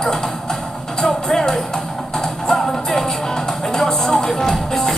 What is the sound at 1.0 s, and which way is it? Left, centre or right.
Music, centre.